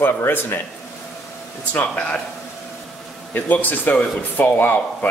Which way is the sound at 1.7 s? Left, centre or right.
Left.